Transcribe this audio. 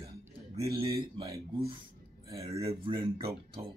Greatly, my good Reverend Doctor.